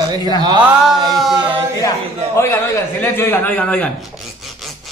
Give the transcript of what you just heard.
Mira. Ay, sí, mira. Oigan, oigan, silencio, oigan, oigan, oigan.